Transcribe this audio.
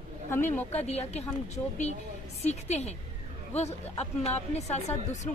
हमें मौका दिया कि हम जो भी सीखते हैं वो अपने साथ साथ दूसरों।